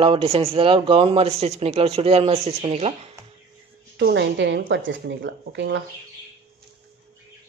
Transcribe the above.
Flower designs இதெல்லாம் ஒரு gown மாதிரி ஸ்டிச் பண்ணிக்கலாம், ஒரு சுடிதார் மாதிரி ஸ்டிச் பண்ணிக்கலாம். 299 பர்ச்சேஸ் பண்ணிக்கலாம். ஓகேங்களா?